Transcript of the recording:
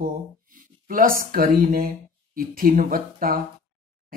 Plus કરીને ethene વત્તા.